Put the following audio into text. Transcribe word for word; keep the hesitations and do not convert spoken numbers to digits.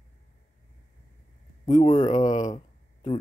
We were uh through.